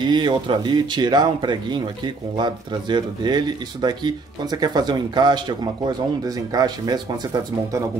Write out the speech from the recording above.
Outro ali, tirar um preguinho aqui com o lado traseiro dele. Isso daqui, quando você quer fazer um encaixe de alguma coisa, ou um desencaixe mesmo, quando você está desmontando algum